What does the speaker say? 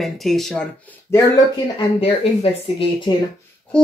They're looking and they're investigating.